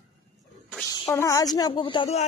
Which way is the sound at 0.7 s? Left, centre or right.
Centre.